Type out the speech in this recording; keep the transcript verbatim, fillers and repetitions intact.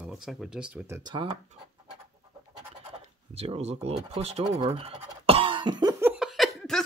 Looks like we're just with the top. Zeros look a little pushed over. This